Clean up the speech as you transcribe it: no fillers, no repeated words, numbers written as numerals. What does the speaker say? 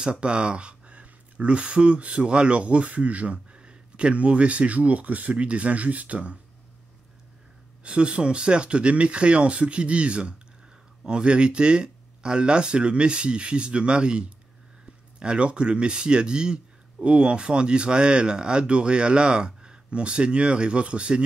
Sa part. Le feu sera leur refuge. Quel mauvais séjour que celui des injustes. Ce sont certes des mécréants ceux qui disent: En vérité, Allah c'est le Messie, fils de Marie. Alors que le Messie a dit: Ô enfants d'Israël, adorez Allah, mon Seigneur et votre Seigneur.